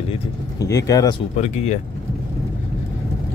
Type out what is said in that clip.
मिली थी। ये कह रहा सुपर की है।